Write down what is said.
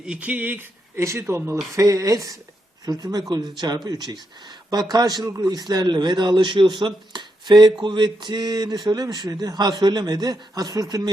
2x eşit olmalı Fs sürtünme kuvveti çarpı 3x. Bak, karşılıklı x'lerle vedalaşıyorsun. F kuvvetini söylemiş miydi? Ha, söylemedi. Ha, sürtünme.